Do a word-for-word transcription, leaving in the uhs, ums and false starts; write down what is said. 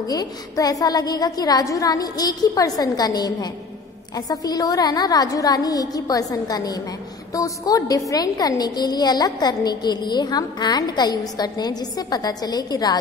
तो ऐसा लगेगा कि राजू रानी एक ही पर्सन का नेम है। ऐसा फील हो रहा है ना, राजू रानी एक ही पर्सन का नेम है। तो उसको डिफरेंट करने के लिए, अलग करने के लिए हम एंड का यूज करते हैं, जिससे पता चले कि राजू।